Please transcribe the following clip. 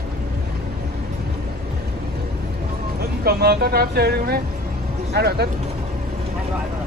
Hưng cầm tớt KFC luôn đấy. Hai loại tất.